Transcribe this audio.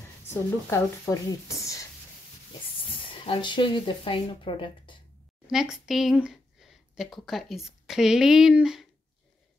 So look out for it. Yes, I'll show you the final product. Next thing, the cooker is clean.